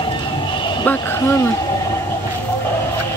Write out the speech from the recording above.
Bacana.